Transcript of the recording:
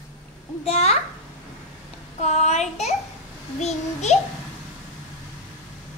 The cold wind.